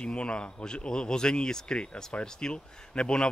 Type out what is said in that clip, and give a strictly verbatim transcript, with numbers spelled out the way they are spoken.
Přímo na hození jiskry z Firesteelu nebo na